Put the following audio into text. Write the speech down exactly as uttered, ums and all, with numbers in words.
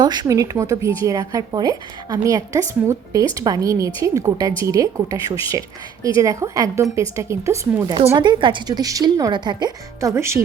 দশ মিনিট মতো ভিজিয়ে রাখার পরে আমি একটা স্মুথ পেস্ট বানিয়ে নিয়েছি গোটা জিরে, গোটা সর্ষের। এই যে দেখো, একদম পেস্টটা কিন্তু স্মুথ আছে। তোমাদের কাছে যদি শিল নোড়া থাকে তবে শিল।